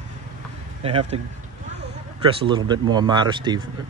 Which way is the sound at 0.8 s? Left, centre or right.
Right.